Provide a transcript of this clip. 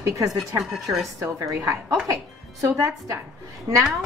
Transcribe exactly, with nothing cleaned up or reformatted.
because the temperature is still very high. Okay, so that's done. Now